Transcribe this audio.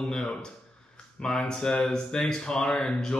Note. Mine says, thanks, Connor. Enjoy.